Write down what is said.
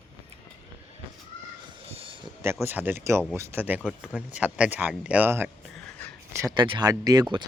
দেখো ছাদের কি অবস্থা, দেখো একটুখানি ছাদটা ঝাড় দেওয়া হয়, ছাদটা ঝাড় দিয়ে গোছা।